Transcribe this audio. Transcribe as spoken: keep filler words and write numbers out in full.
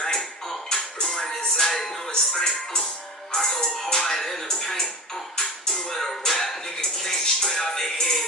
Bank, uh, blowing this out, know it stink, uh. I go hard in the paint, uh. Do what a rap nigga can't, straight out the head.